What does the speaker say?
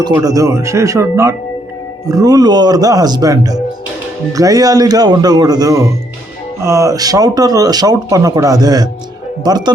కూడదు. She should not rule over the husband. గయ్యాలిగా ఉండకూడదు. Shout பண்ணக்கூடாது. భర్త.